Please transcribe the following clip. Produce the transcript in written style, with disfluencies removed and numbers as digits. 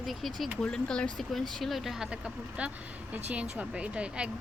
দেখিয়েছি golden colour sequence ছিল, এটার হাতের কাপড়টা চেঞ্জ হবে। এটা একদম।